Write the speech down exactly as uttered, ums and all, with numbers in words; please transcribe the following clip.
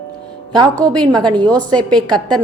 யாக்கோபின் மகன் யோசேப்பை கர்த்தர்.